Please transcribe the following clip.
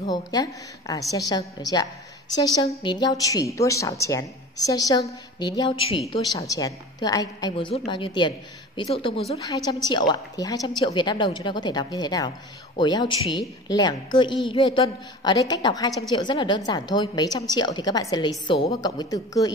Hô nhé. À, 先生, được chưa ạ? 先生，您要取多少钱？先生，您要取多少钱? Thưa anh, anh muốn rút bao nhiêu tiền? Ví dụ tôi muốn rút 200 triệu ạ, thì 200 triệu Việt Nam đồng chúng ta có thể đọc như thế nào? 我要取两个亿越盾. Ở đây cách đọc 200 triệu rất là đơn giản thôi. Mấy trăm triệu thì các bạn sẽ lấy số và cộng với từ 个.